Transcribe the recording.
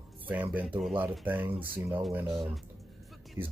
Fam been through a lot of things, you know, and he's